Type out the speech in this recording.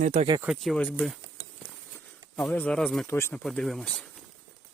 Не так, як хотілося би. Але зараз ми точно подивимось.